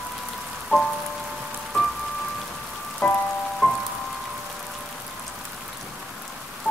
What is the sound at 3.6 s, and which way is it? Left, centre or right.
Music, centre.